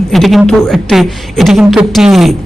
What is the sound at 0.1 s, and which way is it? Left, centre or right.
Speech, centre.